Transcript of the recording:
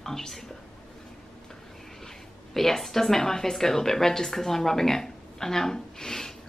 I'll just super. But yes, it does make my face go a little bit red just because I'm rubbing it. And now I'm